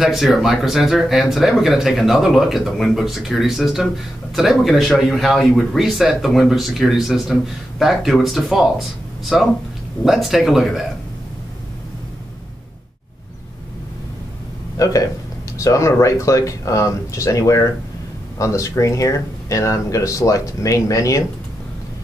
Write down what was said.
Tex here at Microsensor, and today we're going to take another look at the WinBook security system. Today we're going to show you how you would reset the WinBook security system back to its defaults. So let's take a look at that. Okay, so I'm going to right click just anywhere on the screen here, and I'm going to select main menu.